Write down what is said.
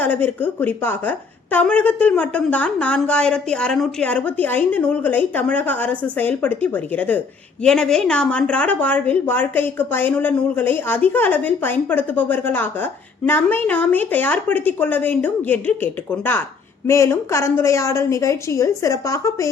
அளவிற்கு குறிப்பாக தமிழகத்தில் மட்டும்தான் 4665 நூல்களை தமிழக அரசு செயல்படுத்தி வருகிறது. எனவே நாம் அன்றாட வாழ்வில் வாழ்க்கைக்கு பயனுள்ள நூல்களை அதிக அளவில் பயன்படுத்துபவர்களாக நம்மை நாமே தயார்படுத்திக் கொள்ள வேண்டும் என்று கேட்டுக்கொண்டார். மேலும் கலந்துரையாடல் நிகழ்ச்சியில் சிறப்பாக.